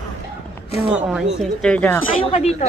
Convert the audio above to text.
Oo, si Mr. Duck. Tayo ka dito.